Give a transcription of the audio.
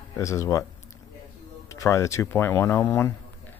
This is what? Try the 2.1 ohm one.